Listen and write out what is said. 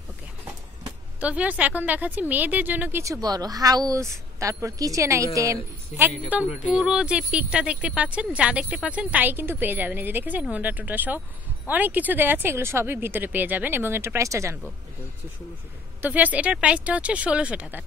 ওকে, তো ভিউয়ার্স এখন দেখাচ্ছি মেয়েদের জন্য কিছু বড় হাউস, তারপর কিচেন আইটেম, একদম পুরো যে পিকটা দেখতে পাচ্ছেন, যা দেখতে পাচ্ছেন তাই কিন্তু পেয়ে যাবেন। এই যে দেখেছেন হোন্ডা টোন্ডা সহ অনেক কিছু দেওয়া আছে, এগুলো সবই ভিতরে পেয়ে যাবেন। এবং এটার প্রাইসটা জানবো। এটা হচ্ছে 1600 টাকা। তো ভিউয়ার্স এটার প্রাইসটা হচ্ছে 1600 টাকা।